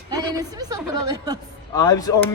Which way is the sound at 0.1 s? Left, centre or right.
Centre.